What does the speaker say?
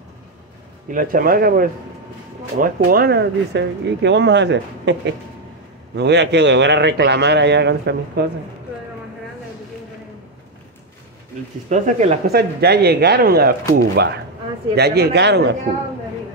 Y la chamaca, pues, como es cubana, dice, ¿y qué vamos a hacer? No voy a reclamar allá cuando están mis cosas. Lo más grande que. Lo chistoso es que las cosas ya llegaron a Cuba. Ah, sí, ya llegaron a Cuba.